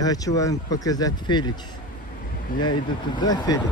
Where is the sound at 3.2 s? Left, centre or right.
Centre.